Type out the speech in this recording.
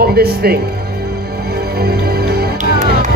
On this thing.